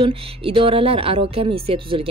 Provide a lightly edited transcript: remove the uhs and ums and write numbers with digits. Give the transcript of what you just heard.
Idoralararo komissiya tuzilgan.